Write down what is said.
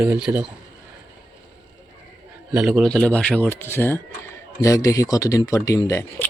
ফেলছে দেখো, লালুগুলো তাহলে বাসা করতেছে। যাক দেখি কতদিন পর ডিম দেয়।